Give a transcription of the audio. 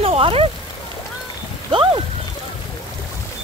The water? Go!